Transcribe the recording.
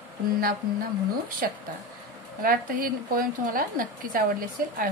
पुन्हा पुन्हा म्हणू शकता. मला वाटतं ही पोएम तुम्हाला नक्कीच आवडली असेल. आय.